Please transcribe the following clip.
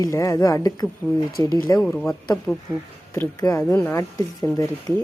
அது அடுக்கு பூ செடியில் ஒரு ஒத்த பூ பூத்துருக்கு. அதுவும் நாட்டு செம்பருத்தி.